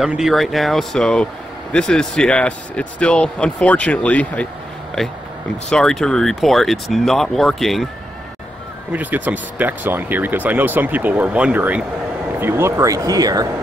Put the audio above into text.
70 right now, so this is, yes, it's still, unfortunately, I'm sorry to report, it's not working. Let me just get some specs on here because I know some people were wondering. If you look right here,